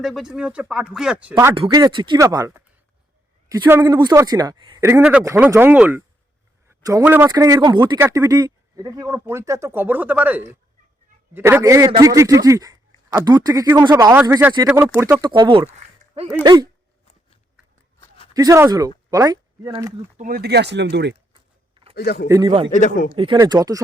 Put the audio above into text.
দেখবে তুমি হচ্ছে পা ঢুকে যাচ্ছে। পা ঢুকে যাচ্ছে, কি ব্যাপার কিছু আমি কিন্তু বুঝতে পারছি না। এটা কিন্তু একটা ঘন জঙ্গল, জঙ্গলের মাঝখানে এরকম ভৌতিক অ্যাক্টিভিটি। এটা কি কোনো পরিত্যক্ত কবর হতে পারে? যেটা আগে এটা ঠিক ঠিক ঠিক ঠিক। আর দূর থেকে কিরকম সব আওয়াজ ভেসে আসছে, এটা কোনো পরিত্যক্ত কবর। এই কিসের আওয়াজ হলো বলাই? কি জানি, আমি তো তোমাদের দিকে আসছিলাম দৌড়ে। এই দেখো, এই নিবান, এই দেখো। এখানে যত।